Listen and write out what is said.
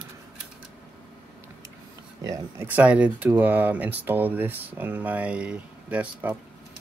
Yeah, I'm excited to install this on my desktop.